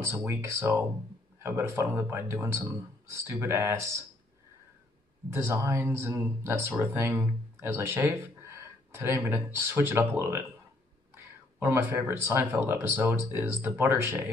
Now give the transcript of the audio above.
Once a week, so have a bit of fun with it by doing some stupid ass designs and that sort of thing as I shave. Today I'm going to switch it up a little bit. One of my favorite Seinfeld episodes is the Buttershave.